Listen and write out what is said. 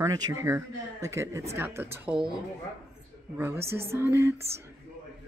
Furniture here. Look at it's got the toll roses on it.